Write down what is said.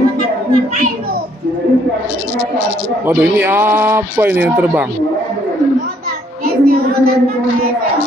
Waduh, ini apa ini yang terbang?